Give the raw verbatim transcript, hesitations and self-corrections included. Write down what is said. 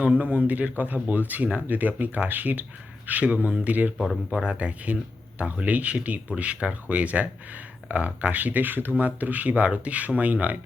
অন্য মন্দিরের কথা বলছি না, যদি আপনি কাশীর শিব মন্দিরের পরম্পরা দেখেন তাহলেই সেটি পরিষ্কার হয়ে যায়। কাশীতে শুধুমাত্র শিব আরতির সময়ই নয়।